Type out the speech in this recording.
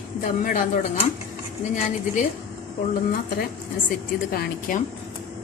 ദമ്മിടാൻ തുടങ്ങാം. പിന്നെ ഞാനിതിൽ കൊള്ളുന്ന അത്ര സെറ്റ് ചെയ്ത് കാണിക്കാം.